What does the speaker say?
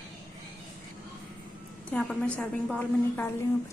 तो यहाँ पर मैं सर्विंग बाउल में निकाल ली हूँ।